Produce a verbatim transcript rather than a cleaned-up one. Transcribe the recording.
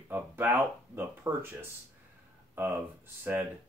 About the purchase of said